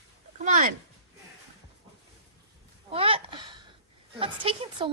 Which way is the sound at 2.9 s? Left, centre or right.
Centre.